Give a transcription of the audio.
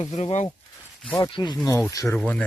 Зривав, бачу, знов червоне.